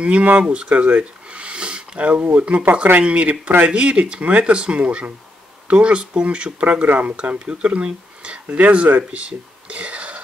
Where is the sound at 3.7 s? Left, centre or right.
Right.